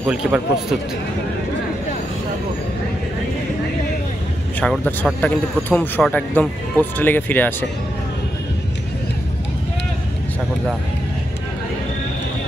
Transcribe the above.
Goalkeeper প্রস্তুত। সাগরদার শটটা কিন্তু প্রথম শট একদম পোস্টে লেগে ফিরে আসে। সাগরদা।